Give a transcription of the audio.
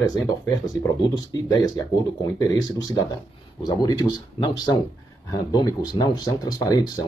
Apresenta ofertas de produtos e ideias de acordo com o interesse do cidadão. Os algoritmos não são randômicos, não são transparentes, são